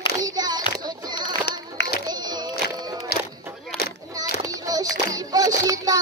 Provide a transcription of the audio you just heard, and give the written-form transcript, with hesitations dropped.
Tidak sojan. Nati roshti.